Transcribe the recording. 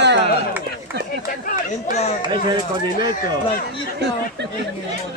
Entra Ese es el condimento. Blanquita en el.